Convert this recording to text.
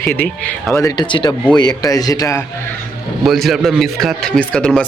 দিই। আমাদের এটা হচ্ছে এটা বই একটা, যেটা বলছিলাম না মিসকাতুল।